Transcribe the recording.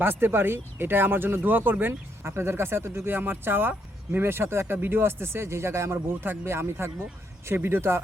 বাঁচতে পারি, এটাই আমার জন্য দোয়া করবেন। আপনাদের কাছে এতটুকুই আমার চাওয়া। মিমের সাথেও একটা ভিডিও আসতেছে, যে জায়গায় আমার বউ থাকবে, আমি থাকবো, সেই ভিডিওটা।